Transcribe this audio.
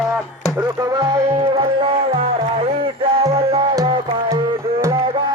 रुक्माई वल्लभा राईच्या वल्लभ पायी.